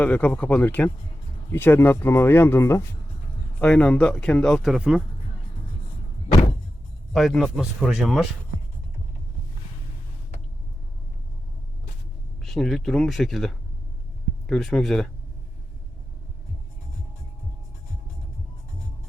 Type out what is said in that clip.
Ve kapı kapanırken iç aydınlatma yandığında aynı anda kendi alt tarafını aydınlatması projem var. Şimdilik durum bu şekilde. Görüşmek üzere.